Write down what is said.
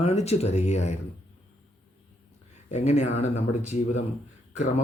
കാണിച്ചു തരികയായിരുന്നു. എങ്ങനെയാണ് നമ്മുടെ ജീവിതം.